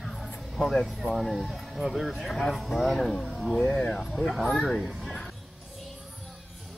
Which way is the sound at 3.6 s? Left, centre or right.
Centre.